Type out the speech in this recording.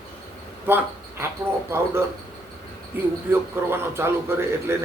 પણ આપણો પાવડર એ ઉપયોગ કરવાનો ચાલુ કરે એટલે.